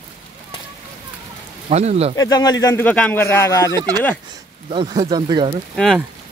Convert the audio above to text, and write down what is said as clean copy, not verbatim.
भन्नु ल। ए जङ्गली जन्तुको काम गरेर आएको आज यति बेला। जङ्गली जन्तुकोहरू।